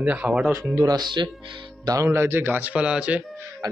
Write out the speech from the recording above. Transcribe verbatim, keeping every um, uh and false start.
হাওয়াটাও সুন্দর আসছে, দারুণ লাগছে, গাছপালা আছে। আর।